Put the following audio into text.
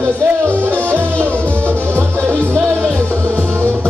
Deseos para este año, de parte de Luis Galvez.